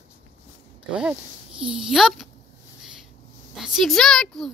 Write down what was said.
Go ahead. Yep. That's exactly.